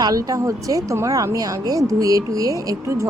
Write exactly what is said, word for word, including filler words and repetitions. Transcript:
চালটা হচ্ছে তোমার আমি আগে ধুয়ে টুয়ে একটু।